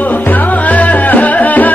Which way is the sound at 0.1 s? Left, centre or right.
Left.